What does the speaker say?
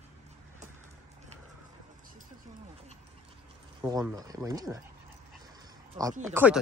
わかんない。まあいいんじゃない？あ、書いた。